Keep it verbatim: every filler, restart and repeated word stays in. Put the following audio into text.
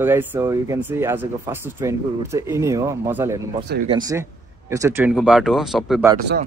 Guys, so you can see, आजको fastest ट्रेनको root चाहिँ यही नै हो। मजाले हेर्नुपर्छ। You can C, यो चाहिँ ट्रेनको बाटो हो, सबै बाटो छ।